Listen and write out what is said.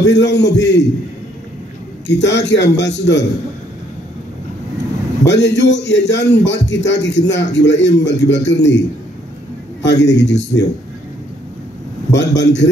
Phin long ma phi kita ki ambassador ban ïajuh ïajan bad kita ki khynnah kiba la im bad kiba la kyrni ha kine ki jingsniew. Bad ban khreh.